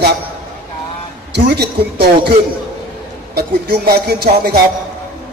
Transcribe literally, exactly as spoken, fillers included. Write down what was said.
ครับ ธุรกิจคุณโตขึ้น แต่คุณยุ่งมากขึ้นชอบไหมครับ